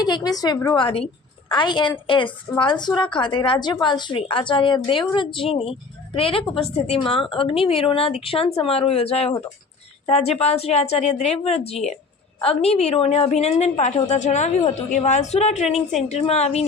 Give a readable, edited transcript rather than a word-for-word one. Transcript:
21 ફેબ્રુઆરી INS Valsura ખાતે રાજ્યપાલ શ્રી આચાર્ય દેવવ્રતજીની પ્રેરક ઉપસ્થિતિમાં અગ્નિવીરોના દીક્ષાંત સમારોહ યોજાયો હતો. રાજ્યપાલ શ્રી આચાર્ય દેવવ્રતજીએ અગ્નિવીરોને અભિનંદન પાઠવતા જણાવ્યું હતું કે વાલસુરા ટ્રેનિંગ સેન્ટરમાં આવીને.